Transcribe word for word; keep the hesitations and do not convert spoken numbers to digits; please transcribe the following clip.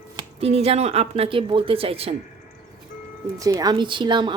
তিনি যেন আপনাকে বলতে চাইছেন যে আমি ছিলাম।